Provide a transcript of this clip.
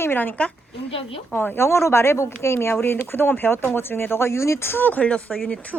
게임이라니까? 영작이요? 어, 영어로 말해보기 게임이야. 우리 그동안 배웠던 것 중에 너가 유닛 2 걸렸어. 유닛 2.